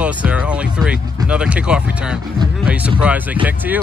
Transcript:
Close there, only 3. Another kickoff return. Are you surprised they kicked to you?